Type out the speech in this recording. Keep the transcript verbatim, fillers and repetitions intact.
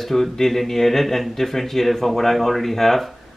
To delineate it and differentiate it from what I already have.